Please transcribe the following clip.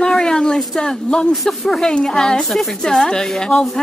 Marianne Lister, long-suffering sister of